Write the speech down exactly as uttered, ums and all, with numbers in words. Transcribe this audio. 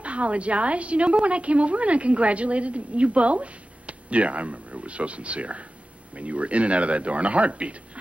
Apologized. You remember when I came over and I congratulated you both? Yeah, I remember. It was so sincere. I mean, you were in and out of that door in a heartbeat.